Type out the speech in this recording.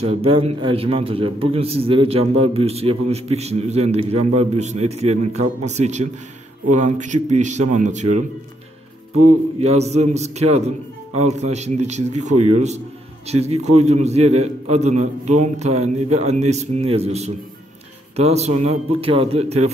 Ben Ercüment Hoca. Bugün sizlere cambar büyüsü yapılmış bir kişinin üzerindeki cambar büyüsünün etkilerinin kalkması için olan küçük bir işlem anlatıyorum. Bu yazdığımız kağıdın altına şimdi çizgi koyuyoruz. Çizgi koyduğumuz yere adını, doğum tarihini ve anne ismini yazıyorsun. Daha sonra bu kağıdı telefon